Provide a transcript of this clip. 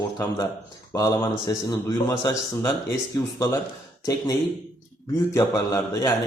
Ortamda bağlamanın sesinin duyulması açısından eski ustalar tekneyi büyük yaparlardı. Yani.